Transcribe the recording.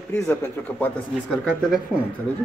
Priză, pentru că poate se descărca telefonul, înțelegi?